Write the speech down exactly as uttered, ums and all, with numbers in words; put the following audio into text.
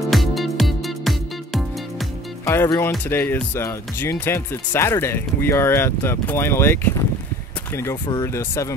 Hi everyone, today is uh, June tenth, it's Saturday. We are at uh, Paulina Lake. Gonna go for the seven.